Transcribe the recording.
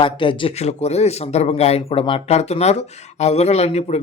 Party అధ్యక్షులు కోరారు. ఈ సందర్భంగా ఆయన కూడా మాట్లాడుతున్నారు. ఆ వివరాలన్నీ ఇప్పుడు.